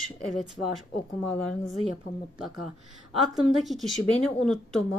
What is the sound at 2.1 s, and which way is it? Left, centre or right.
Speech, left.